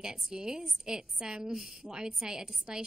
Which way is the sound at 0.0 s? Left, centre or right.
Right.